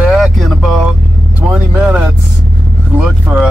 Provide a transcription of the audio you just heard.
Back in about 20 minutes. Look for